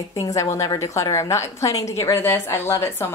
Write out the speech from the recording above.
Things I will never declutter. I'm not planning to get rid of this. I love it so much.